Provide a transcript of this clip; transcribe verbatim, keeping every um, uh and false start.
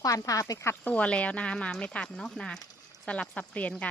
ควานพาไปขัดตัวแล้วนะคะมาไม่ทันเนาะนะคะสลับสับเปลี่ยนกัน